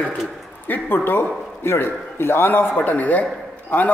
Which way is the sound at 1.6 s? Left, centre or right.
Left.